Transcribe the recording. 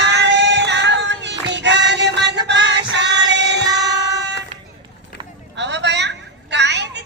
शाळेला निघाले मनपा शाळेला. अहो बया, काय ते?